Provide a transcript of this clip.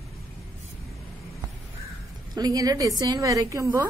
നമ്മളിങ്ങനെ ഡിസൈൻ വരയ്ക്കുമ്പോൾ